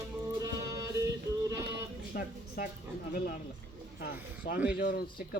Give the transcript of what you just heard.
ಸಾಕು ಸಾಕು, ಅವೆಲ್ಲ ಆಡಲ್ಲ. ಹಾಂ, ಸ್ವಾಮೀಜಿಯವರು ಒಂದು ಚಿಕ್ಕ.